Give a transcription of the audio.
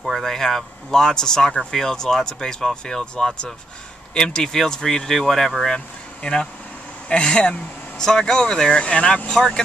where they have lots of soccer fields, lots of baseball fields, lots of empty fields for you to do whatever in, you know? And so I go over there and I park in